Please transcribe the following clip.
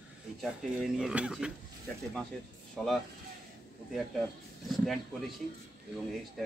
এই চারটে এ নিয়ে দিয়েছি, চারটে বাঁশের শলা ওতে একটা স্ট্যান্ড করেছি এবং এই স্ট্যান্ড।